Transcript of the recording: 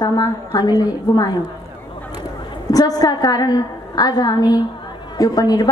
हामीले गुमायौँ, जसका कारण आज हामी यो।